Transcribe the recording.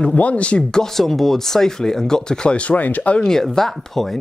Once you've got on board safely and got to close range, only at that point